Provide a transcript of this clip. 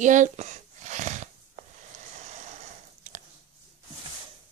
Yet.